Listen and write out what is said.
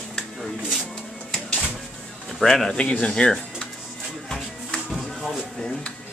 How are you doing? Hey, Brandon, I think he's in here. Is it called a fin?